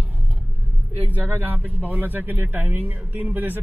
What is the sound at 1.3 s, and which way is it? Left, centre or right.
Speech, right.